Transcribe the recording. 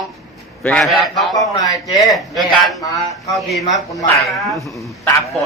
เป็นไง เข้ากล้องหน่อยเจ โดยการ มาเข้าทีมครับคุณใหม่ ตากฝน